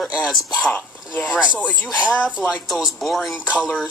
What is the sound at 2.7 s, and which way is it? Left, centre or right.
Speech, centre.